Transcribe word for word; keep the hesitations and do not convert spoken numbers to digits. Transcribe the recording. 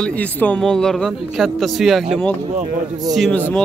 Iston mollardan katta suyakli mol, semiz mol.